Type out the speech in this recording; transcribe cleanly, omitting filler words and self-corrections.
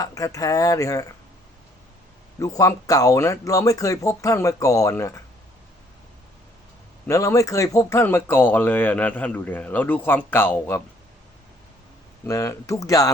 แท้ๆเลยฮะ ดูความเก่านะเราไม่เคยพบท่านมาก่อนนะ เราไม่เคยพบท่านมาก่อนเลยนะท่านดูเนี่ยเราดูความเก่าครับ นะทุกอย่าง